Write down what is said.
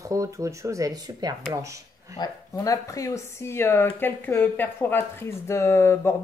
Ou autre chose, elle est super blanche. Ouais. On a pris aussi quelques perforatrices de bordure.